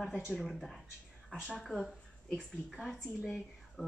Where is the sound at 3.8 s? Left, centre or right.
Centre.